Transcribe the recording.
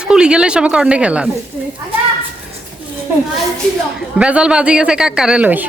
কুলি গেলে সময় কর্ণে খেলার বেজাল বাজি গেছে কাকারে লই।